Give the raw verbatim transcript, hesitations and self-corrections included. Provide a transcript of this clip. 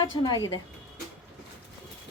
ಚೆನ್ನಾಗಿದೆ.